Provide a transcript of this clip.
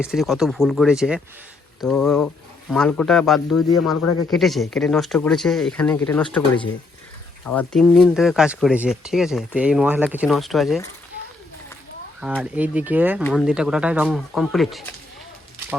মিস্ত্রি কত ভুল করেছে। তো মালকোটা বাদ দিয়ে দিয়ে মালকোটাকে কেটেছে, কেটে নষ্ট করেছে, এখানে কেটে নষ্ট করেছে। আবার 3 দিন থেকে কাজ করেছে, ঠিক আছে। তো এই মশলা কিছু নষ্ট আছে। আর এইদিকে মন্দিরটা গোটাটাই রং কমপ্লিট।